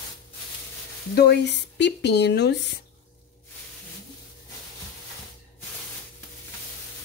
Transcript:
2 pepinos.